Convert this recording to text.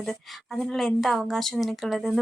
അതിനുള്ള എന്ത് അവകാശം നിനക്കുള്ളതെന്ന്.